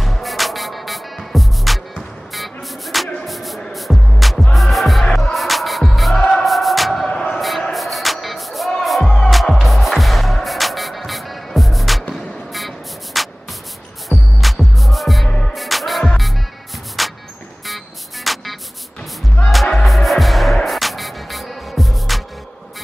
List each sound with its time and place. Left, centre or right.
0.0 s music: centre
7.1 s a sound: centre
7.7 s music: centre
9.0 s music: centre
9.3 s music: centre
17.0 s a sound: centre
17.6 s music: centre
19.8 s music: centre